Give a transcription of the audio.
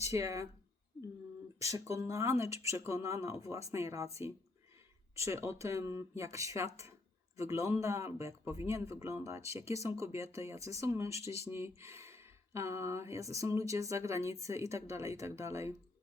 Przekonany czy przekonana o własnej racji, czy o tym, jak świat wygląda albo jak powinien wyglądać, jakie są kobiety, jacy są mężczyźni, jacy są ludzie z zagranicy i tak dalej, i tak dalej.